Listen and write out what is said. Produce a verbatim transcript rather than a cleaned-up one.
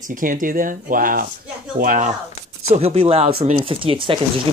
You can't do that? Wow. Yeah, he'll be Wow. loud. So he'll be loud for a minute and fifty-eight seconds. There's